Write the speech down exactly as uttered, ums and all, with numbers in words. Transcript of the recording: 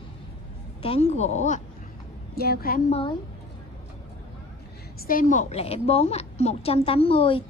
Cán gỗ ạ. Dao khá mới. C một không bốn một trăm tám mươi.